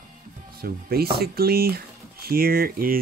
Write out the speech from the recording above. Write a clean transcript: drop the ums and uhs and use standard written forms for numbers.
So basically, here is